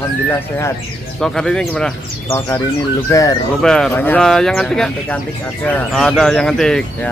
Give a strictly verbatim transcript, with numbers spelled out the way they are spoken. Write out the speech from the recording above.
Alhamdulillah sehat. Stok hari ini gimana? Stok hari ini luber. Luber. Banyak. Ada yang antik nggak? Antik-antik ada. Ada yang antik. Ya.